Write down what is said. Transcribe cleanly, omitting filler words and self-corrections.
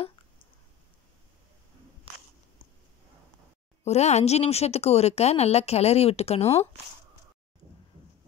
ஒரு 5 நிமிஷத்துக்கு ஒருக்க நல்லா கிளறி விட்டுக்கணும்.